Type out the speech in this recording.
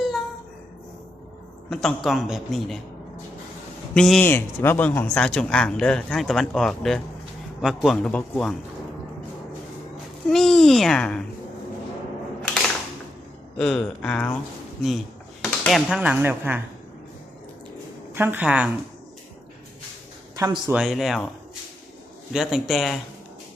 มันต้องกล้องแบบนี้เลย นี่สิมาเบิ่งของสาวจงอ่างเด้อทางตะวันออกเด้อ ว่ากว้างหรือบ่กว้าง เนี่ย เออเอานี่ แอมทั้งหลังแล้วค่ะ ทั้งข้าง ทำสวยแล้ว เหลือตั้งแต่